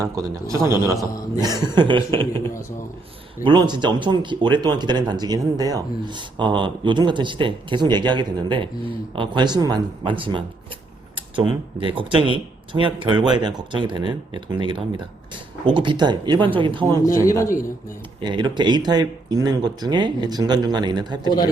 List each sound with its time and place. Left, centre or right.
0.0 s a man's voice: centre
3.4 s speech: centre
17.0 s speech: centre
18.2 s speech: centre
21.2 s a man's voice: centre